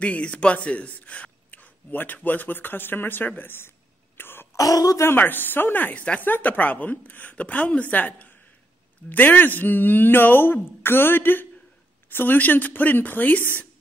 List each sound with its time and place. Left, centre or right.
0.0 s speech: left
4.2 s throat clearing: left
4.6 s speech: left
5.0 s a woman's voice: left